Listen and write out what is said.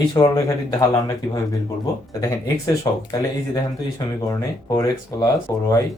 এই সরলরেখাটির ঢাল আমরা কিভাবে বের করব? দেখেন এক্স এর সহগ, তাহলে এই যে দেখেন তো এই সমীকরণে 4x plus 4y।